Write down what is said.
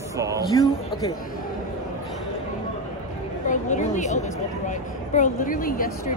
Fault. You okay? Bro, literally, oh, there's Walter White. Bro, literally yesterday.